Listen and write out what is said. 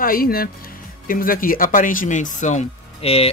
Aí, né, temos aqui, aparentemente são